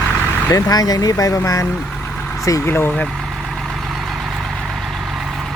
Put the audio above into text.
เดินทางจากนี้ไปประมาณ 4 กิโลครับ